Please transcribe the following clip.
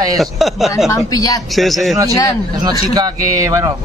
És M'han pillat. Sí. És una xica que, bueno,